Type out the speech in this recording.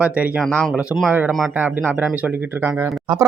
தெரியும், நான் உங்களை சும்மாவே விட மாட்டேன் அப்படின்னு அபிராமி சொல்லிக்கிட்டு இருக்காங்க. அப்புறம்.